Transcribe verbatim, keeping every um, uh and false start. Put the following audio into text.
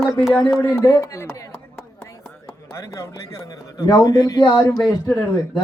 ബിരിയാണി ഇവിടെ ഉണ്ട്. ഗ്രൗണ്ടിലേക്ക് ആരും വേസ്റ്റ് ഇടരുത്.